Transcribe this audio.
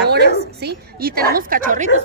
Colores, ¿sí? Y tenemos cachorritos.